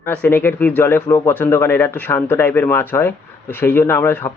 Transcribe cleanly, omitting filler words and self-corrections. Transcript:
স্নেকেড fish জলে flow পছন্দ করেন, এরা একটু শান্ত টাইপের মাছ হয়, তো সেই জন্য আমরা সব।